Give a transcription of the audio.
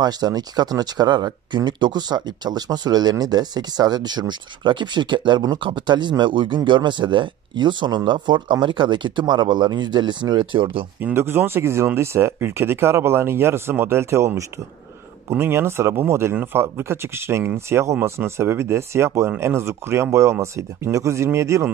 Maaşlarını iki katına çıkararak günlük 9 saatlik çalışma sürelerini de 8 saate düşürmüştür. Rakip şirketler bunu kapitalizme uygun görmese de yıl sonunda Ford Amerika'daki tüm arabaların %50'sini üretiyordu. 1918 yılında ise ülkedeki arabaların yarısı Model T olmuştu. Bunun yanı sıra bu modelin fabrika çıkış renginin siyah olmasının sebebi de siyah boyanın en hızlı kuruyan boya olmasıydı. 1927 yılında.